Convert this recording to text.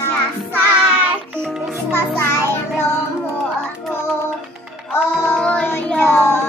Sar, ipasaylo mo ako. Oh.